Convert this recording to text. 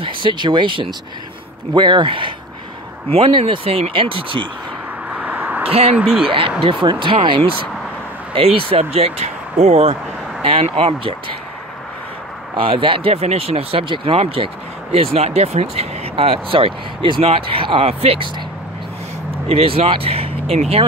Situations where one and the same entity can be at different times a subject or an object. That definition of subject and object is not different, is not fixed. It is not inherent.